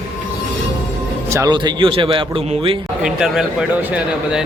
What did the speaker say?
ચાલુ થઈ ગયું છે ભાઈ આપણું મૂવી. ઇન્ટરવેલ પડ્યો છે અને બધા.